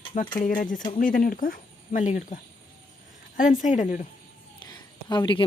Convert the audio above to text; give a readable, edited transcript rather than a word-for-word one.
ಮಕ್ಕಳಿಗೆ ರಜೆ ಸಹ. ಇದನ್ನು ಹಿಡ್ಕೊ, ಮಲ್ಲಿಗೆ ಹಿಡ್ಕೊ, ಅದನ್ನು ಸೈಡಲ್ಲಿ ಇಡು ಅವರಿಗೆ.